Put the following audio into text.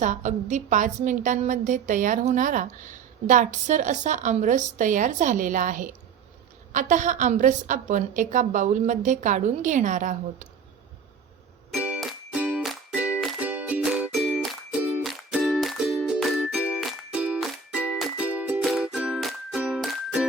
अगदी 5 मिनिटांमध्ये तयार होणारा दाटसर असा आमरस तयार झालेला आहे. आता हा आमरस आपण एका बाउलमध्ये काढून घेणार आहोत.